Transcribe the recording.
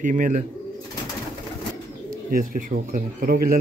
Female है, ये इसके शौक करें। परों की।